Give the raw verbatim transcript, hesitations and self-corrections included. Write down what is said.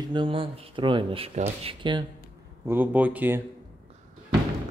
Дома встроены шкафчики глубокие.